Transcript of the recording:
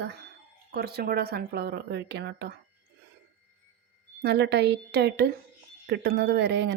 കുറച്ചും കൂടെ സൺഫ്ലവർ ഒഴിക്കണം കേട്ടോ. നല്ല ടൈറ്റായിട്ട് കിട്ടുന്നത് വരെ ഇങ്ങനെ.